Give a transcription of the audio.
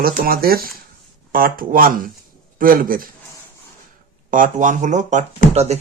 হলো তোমাদের part 1, 12-এর part 1 হলো। পার্ট 2টা দেখে।